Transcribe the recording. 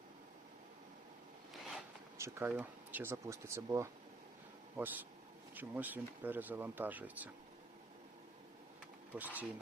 Чекаю, чи запуститься, бо ось чомусь він перезавантажується постійно.